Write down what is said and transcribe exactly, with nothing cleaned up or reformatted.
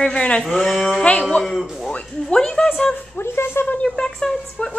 Very, very nice. Hey, what, what do you guys have? What do you guys have on your backsides? What,